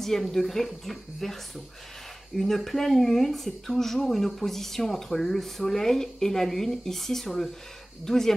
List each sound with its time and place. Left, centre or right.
0.0 s speech: centre